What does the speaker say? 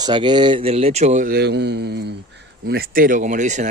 Saqué del lecho de un estero, como le dicen.